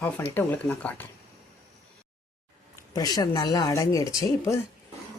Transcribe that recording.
Of பண்ணிவிட்டு உங்களுக்கு நான் காட்டுறேன். ப்ரெஷர் நல்லா அடங்கிடுச்சு. இப்போ.